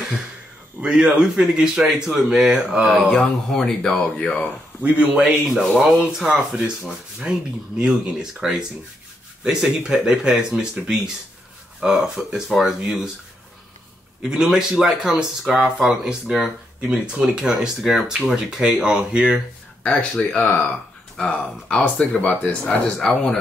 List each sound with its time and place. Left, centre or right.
0.8 s speech: centre
4.8 s speech: centre
14.2 s speech: centre
19.8 s speech: centre
21.2 s speech: centre
23.0 s speech: centre